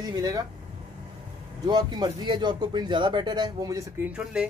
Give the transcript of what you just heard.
मिलेगा। जो आपकी मर्जी है, जो आपको प्रिंट ज़्यादा बेटर है वो मुझे स्क्रीनशॉट ले।